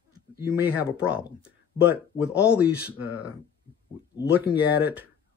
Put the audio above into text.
You may have a problem. But with all these, looking at it,